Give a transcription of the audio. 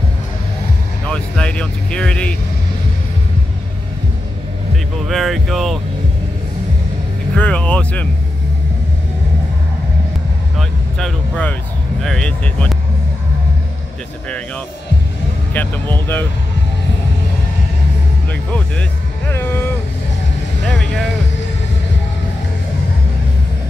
A nice lady on security. People are very cool. The crew are awesome. Like total pros. There he is, here's my disappearing off. Captain Waldo. I'm looking forward to this. Hello! There we go.